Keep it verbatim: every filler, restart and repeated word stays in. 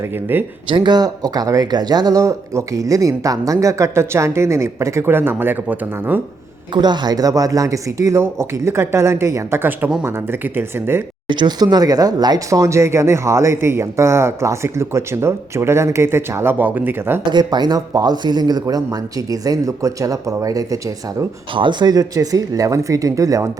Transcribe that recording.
జరిగింది. నిజంగా ఒక అరవై గజాలలో ఒక ఇల్లుని ఇంత అందంగా కట్టొచ్చా అంటే నేను ఇప్పటికీ కూడా నమ్మలేకపోతున్నాను. కూడా హైదరాబాద్ లాంటి సిటీలో ఒక ఇల్లు కట్టాలంటే ఎంత కష్టమో మనందరికీ తెలిసిందే. మీరు చూస్తున్నారు కదా, లైట్స్ ఆన్ చేయగానే హాల్ అయితే ఎంత క్లాసిక్ లుక్ వచ్చిందో, చూడడానికి అయితే చాలా బాగుంది కదా. అలాగే పైన ఫాల్ సీలింగ్లు కూడా మంచి డిజైన్ లుక్ వచ్చేలా ప్రొవైడ్ అయితే చేశారు. హాల్ సైజ్ వచ్చేసి eleven feet into eleven.